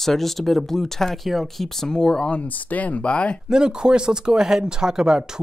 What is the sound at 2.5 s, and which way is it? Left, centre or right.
Speech, left.